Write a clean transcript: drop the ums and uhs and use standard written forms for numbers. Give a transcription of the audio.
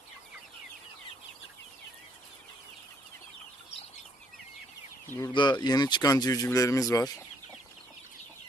Burada yeni çıkan civcivlerimiz var.